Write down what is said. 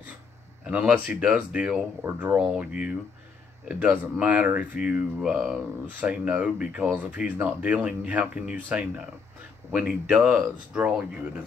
And unless he does deal or draw you, it doesn't matter if you say no, because if he's not dealing, how can you say no? When he does draw you, it is